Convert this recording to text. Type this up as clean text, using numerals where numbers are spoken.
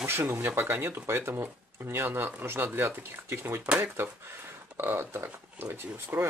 Машины у меня пока нету, поэтому мне она нужна для таких каких-нибудь проектов. Так, давайте ее вскроем.